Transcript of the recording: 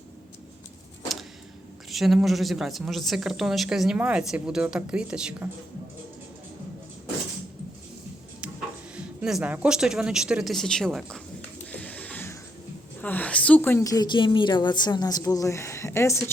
Короче, я не можу розібратися. Може, це картоночка знімається і буде отак квіточка. Не знаю, коштують вони 4000 лек. Суконьки, які я міряла, це у нас були есочки.